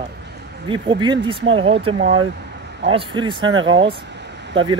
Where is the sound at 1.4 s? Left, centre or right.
Right.